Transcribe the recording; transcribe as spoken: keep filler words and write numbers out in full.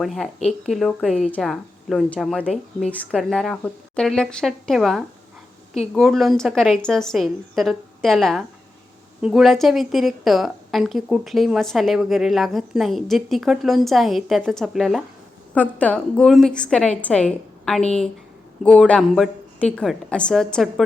ह्या एक kilo कैरीच्या लोणच्यामध्ये mix करणार आहोत. तर लक्षात ठेवा की गोड लोणचं करायचं असेल तर त्याला गुळाच्या व्यतिरिक्त आणखी कुठलेही मसाले वगैरे लागत नाही. जे तिखट लोणचं आहे त्यातच आपल्याला फक्त गूळ मिक्स करायचं आहे आणि गोड, आंबट, तिखट असं चटपट.